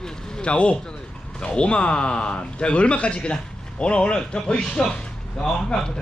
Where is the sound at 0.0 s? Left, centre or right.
Centre.